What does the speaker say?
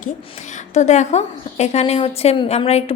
কি। তো দেখো এখানে হচ্ছে আমরা একটু।